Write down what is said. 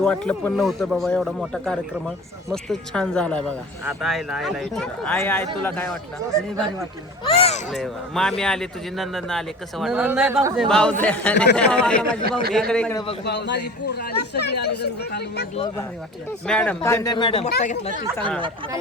वाटलं पण नव्हतं बाबा एवढा मोठा कार्यक्रम आहे. मस्त छान झालाय बघा. आता आईला विचार. आई, आई, तुला काय वाटलं? लय भारी वाटलं. लय मामी आली, तुझी नंदन आले, कसं वाटलं? नाही, भाऊजाई. भाऊजाई आले. माझी भाऊजाई. इकडे इकडे बघ, भाऊजाई. माझी पोर आली, सगळी आली, रंगत आलं, माझं लय भारी वाटलं. Madam, madam. मोठा घेतला ते चांगलं वाटलं.